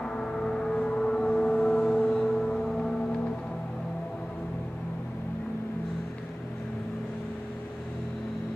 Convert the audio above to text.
(no speech)